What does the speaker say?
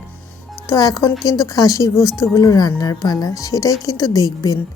তো এখন কিন্তু খাসির গোস্তগুলো রান্নার পালা, সেটাই কিন্তু দেখবেন।